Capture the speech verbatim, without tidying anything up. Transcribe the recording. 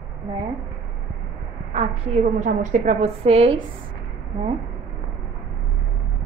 Né? Aqui eu já mostrei pra vocês, né?